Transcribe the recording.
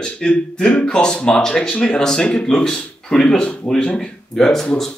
It didn't cost much actually, and I think it looks pretty good. What do you think? Yeah, it looks